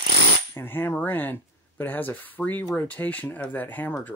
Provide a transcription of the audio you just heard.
and hammer in, but it has a free rotation of that hammer drill.